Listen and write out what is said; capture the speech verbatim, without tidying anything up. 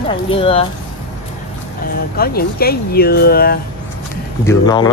Hàng dừa à, có những trái dừa. Dừa ngon lắm.